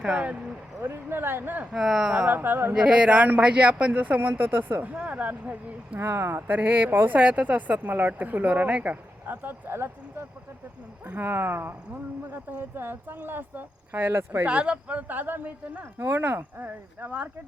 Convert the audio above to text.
Original आहे ना. हा, म्हणजे हे रानभाजी आपण जसं म्हणतो तसं. हा, रानभाजी. हा, तर हे पावसाळ्यातच असतात मला वाटते फुलोरा, नाही का? आता त्याला चिंता पकडतात नंतर. म्हणून मग आता हे चांगलं असतं. खायलाच पाहिजे. ताजा ताजा मिळते ना. हो ना. मार्केट.